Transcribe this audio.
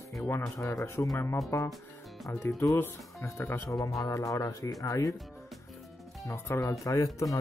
Igual nos sale resumen, mapa, altitud. En este caso vamos a darle ahora sí a ir. Nos carga el trayecto, nos